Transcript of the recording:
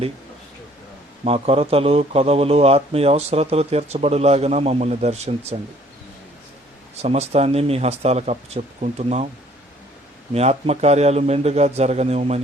మా కొరతలు, కొదవలు, ఆత్మీయ అవసరతలు తీర్చబడులాగన మమ్మల్ని దర్శించండి. సమస్తాన్ని మీ హస్తాలకు అప్పచెప్పుకుంటున్నాం. మీ ఆత్మకార్యాలు మెండుగా జరగనివ్వమని.